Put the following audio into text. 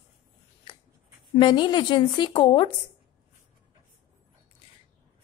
Many legacy codes.